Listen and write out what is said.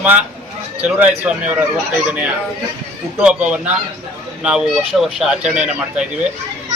ಚಲುವರಾಯ ಸ್ವಾಮಿಯವರ 65ನೇ ಹುಟ್ಟುಹಬ್ಬವನ್ನು ನಾವು ವರ್ಷ ವರ್ಷ ಆಚರಣೆಯನ್ನು ಮಾಡ್ತಾ ಇದ್ದೀವಿ.